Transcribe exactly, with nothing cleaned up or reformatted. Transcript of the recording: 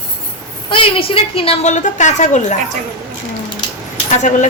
ওই মিষ্টিটা কি নাম বলো তো? কাঁচাগোল্লা। কাঁচাগোল্লা। কাঁচাগোল্লা।